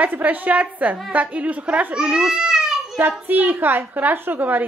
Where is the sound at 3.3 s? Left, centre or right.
Right.